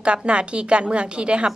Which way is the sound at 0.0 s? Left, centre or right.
Right.